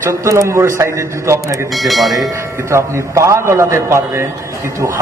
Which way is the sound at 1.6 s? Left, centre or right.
Centre.